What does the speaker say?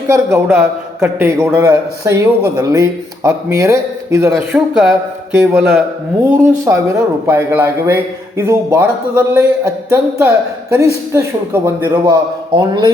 ಗೌಡ ಕಟ್ಟೇಗೌಡರ ಸಂಯೋಗದಲ್ಲಿ. ಆತ್ಮೀಯರೇ, ಇದರ ಶುಲ್ಕ ಕೇವಲ 3000 ರೂಪಾಯಿಗಳಾಗಿವೆ. ಇದು ಭಾರತದಲ್ಲೇ ಅತ್ಯಂತ ಕನಿಷ್ಠ ಶುಲ್ಕ ಹೊಂದಿರುವ ಆನ್ಲೈನ್.